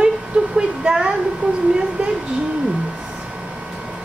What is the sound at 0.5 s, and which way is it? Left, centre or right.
Speech, centre.